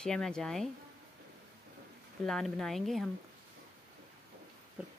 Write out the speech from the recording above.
में जाएं, प्लान बनाएंगे हम। पर।